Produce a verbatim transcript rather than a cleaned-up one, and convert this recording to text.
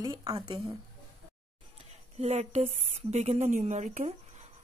आते हैं। Let us begin the numerical.